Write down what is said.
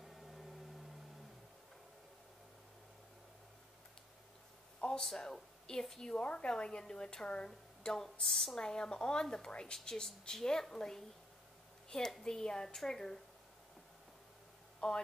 Also, if you are going into a turn, don't slam on the brakes. Just gently hit the trigger on.